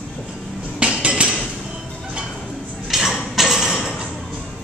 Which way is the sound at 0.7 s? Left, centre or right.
Right.